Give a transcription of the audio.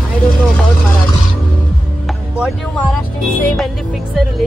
I don't know about Marathi. What do Maharashtrians say when they fix a relationship?